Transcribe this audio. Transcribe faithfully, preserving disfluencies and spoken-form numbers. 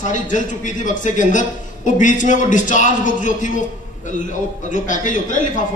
सारी जल चुकी थी बक्से के अंदर। वो बीच में वो डिस्चार्ज बुक जो थी, वो जो पैकेज होता है ना लिफाफों।